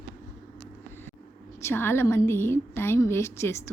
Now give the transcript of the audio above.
చాలామంది time waste చేస్తూ.